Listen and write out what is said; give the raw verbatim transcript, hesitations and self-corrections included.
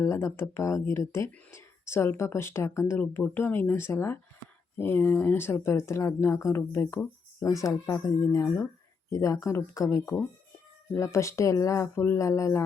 ದಪ್ಪ ದಪ್ಪ ಆಗಿರುತ್ತೆ. ಸ್ವಲ್ಪ ಫಸ್ಟ್ ಹಾಕೊಂಡು ರುಬ್ಬಿಟ್ಟು ಆಮೇಲೆ ಇನ್ನೊಂದು ಸಲ ಇನ್ನೊಂದು ಸ್ವಲ್ಪ ಇರುತ್ತಲ್ಲ, ಅದನ್ನೂ ಹಾಕೊಂಡು ರುಬ್ಬಬೇಕು. ಒಂದು ಸ್ವಲ್ಪ ಹಾಕೊಂಡಿದ್ದೀನಿ ಹಾಲು, ಇದು ಹಾಕೊಂಡು ರುಬ್ಕೋಬೇಕು. ಎಲ್ಲ ಫಸ್ಟು ಎಲ್ಲ ಫುಲ್ ಎಲ್ಲ.